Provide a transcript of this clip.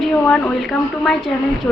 Everyone, welcome to my channel.